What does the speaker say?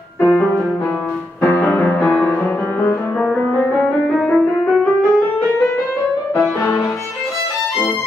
(no speech)